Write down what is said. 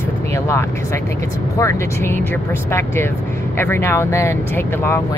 With me a lot because I think it's important to change your perspective every now and then, take the long way.